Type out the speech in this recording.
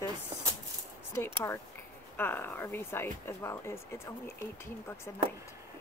This state park RV site as well is it's only 18 bucks a night.